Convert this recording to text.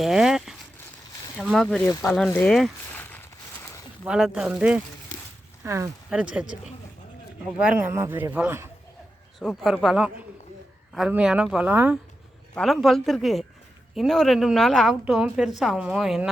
எம்மா பெரிய பழம்ண்டு. பழத்தை வந்து பறிச்சாச்சு. இங்கே பாருங்கள், அம்மா பெரிய பழம், சூப்பர் பழம், அருமையான பழம். பழம் பழுத்திருக்கு. இன்னும் ஒரு 2-3 நாள் ஆகட்டும், பெருசாகுமோ என்ன.